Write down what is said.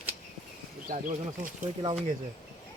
चारी बाजून असं मस्त की लावून घ्यायचं.